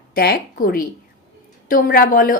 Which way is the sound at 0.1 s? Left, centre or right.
Left.